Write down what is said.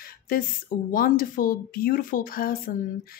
This wonderful, beautiful person.